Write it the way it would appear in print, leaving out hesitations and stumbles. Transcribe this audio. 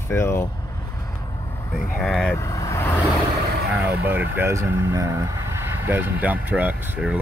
Fill. They had, I don't know, about a dozen dump trucks. They're